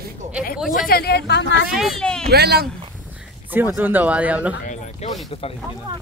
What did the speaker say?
Escuchen, el pan más. Huelan. Sí, tú no va, diablo. Qué bonito está Argentina.